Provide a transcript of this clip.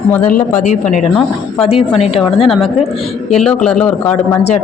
முதல்ல பதிவு பண்ணிடணும். பதிவு பண்ணிட்ட உடனே நமக்கு எல்லோ கலரில் ஒரு கார்டு, மஞ்சள்.